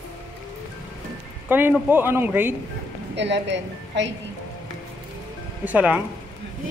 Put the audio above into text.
Kanino po? Anong grade? 11. Heidi. Isa lang?